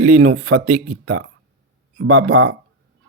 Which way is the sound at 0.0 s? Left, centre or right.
Right.